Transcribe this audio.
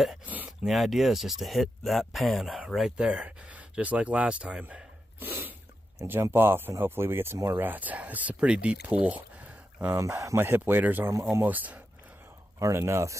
And the idea is just to hit that pan right there, just like last time, and jump off, and hopefully we get some more rats. It's a pretty deep pool. My hip waders are almost aren't enough.